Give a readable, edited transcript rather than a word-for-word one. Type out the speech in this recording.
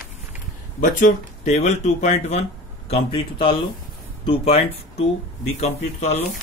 बच्चों table 2.1 complete उतार लो, 2.2 भी कंप्लीट उतार लो।